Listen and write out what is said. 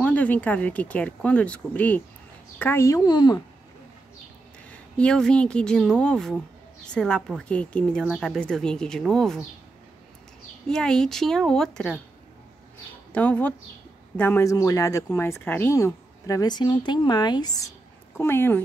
Quando eu vim cá ver o que que era, quando eu descobri, caiu uma. E eu vim aqui de novo, sei lá por que que me deu na cabeça de eu vir aqui de novo. E aí tinha outra. Então eu vou dar mais uma olhada com mais carinho pra ver se não tem mais comendo.